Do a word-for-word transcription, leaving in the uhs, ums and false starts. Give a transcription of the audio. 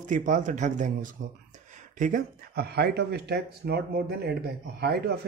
तिरपाल से ढक देंगे उसको, ठीक है। Height of stack not more than eight bag, height of।